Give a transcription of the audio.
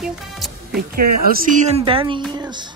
You. Take care. I'll see you in Venice.